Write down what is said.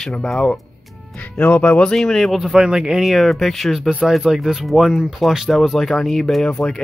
About. You know, I wasn't even able to find like any other pictures besides like this one plush that was like on eBay of like